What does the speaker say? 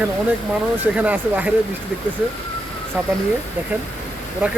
অনেক মানুষ এখানে আছে, বাইরে বৃষ্টি দেখতেছে ছাতা নিয়ে। দেখেন ওরা।